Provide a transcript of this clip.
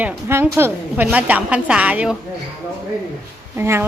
ห้างผึ่งเพิ่นมาจำพรรษาอยู่ ทาง